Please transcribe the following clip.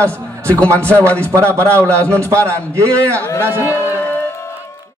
Si comenceu a disparar paraules, no ens paren. Yeah! Gràcies.